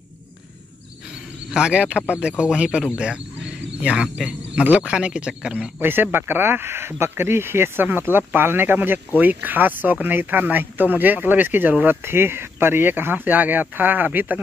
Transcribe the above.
आ गया था पर देखो वहीं पर रुक गया, यहाँ पे, मतलब खाने के चक्कर में। वैसे बकरा बकरी ये सब मतलब पालने का मुझे कोई खास शौक नहीं था, ना ही तो मुझे मतलब इसकी ज़रूरत थी, पर ये कहाँ से आ गया था अभी तक।